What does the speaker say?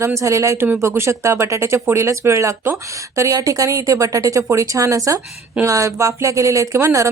झालेला आहे. तुम्ही बघू शकता, बटाट्याच्या फोडीलाच वेळ लागतो. तर या ठिकाणी इथे बटाट्याच्या फोडी छान असं वाफल्या गेलेल्या आहेत किंवा नरम.